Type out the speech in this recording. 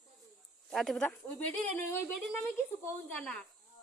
তাতে বাদা। ওই বেডির নই, ওই বেডির নামে কিছু কোন জানা।